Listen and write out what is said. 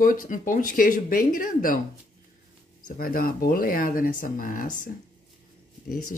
Um pão de queijo bem grandão. Você vai dar uma boleada nessa massa, desse